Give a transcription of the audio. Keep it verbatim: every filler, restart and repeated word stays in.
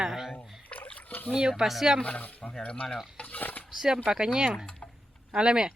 มีอยู่ปลาเสื่อม ของแท้เริ่มมาแล้ว เสื่อมปลากระแยง อะไรแม่